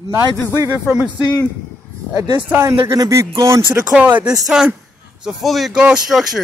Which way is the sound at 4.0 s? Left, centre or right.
Centre.